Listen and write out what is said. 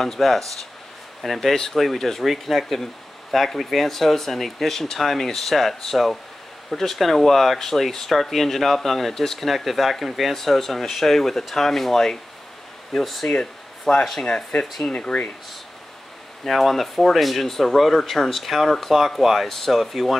Runs best. And then basically we just reconnect the vacuum advance hose and the ignition timing is set. So we're just going to actually start the engine up, and I'm going to disconnect the vacuum advance hose. I'm going to show you with the timing light, you'll see it flashing at 15 degrees. Now on the Ford engines, the rotor turns counterclockwise, so if you want